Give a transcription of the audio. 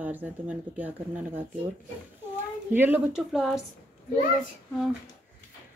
हैं, तो मैंने तो क्या करना लगा के। और ये लो बच्चों फ्लावर्स, ये लो। हाँ।